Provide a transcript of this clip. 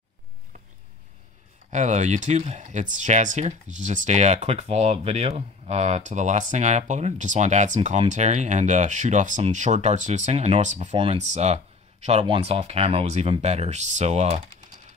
Hello YouTube, it's Shaz here. This is just a quick follow-up video to the last thing I uploaded. Just wanted to add some commentary and shoot off some short darts to this thing. I noticed the performance shot at once off camera was even better, so.